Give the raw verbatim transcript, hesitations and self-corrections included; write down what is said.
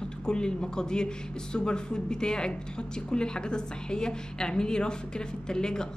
كل المقادير ال super food بتاعك، بتحطي كل الحاجات الصحية. اعملي رف كده في التلاجة.